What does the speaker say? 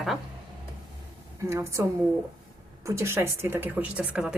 В цьому путешествии, так і хочеться сказати.